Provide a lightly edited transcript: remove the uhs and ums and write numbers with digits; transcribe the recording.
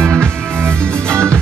(no speech)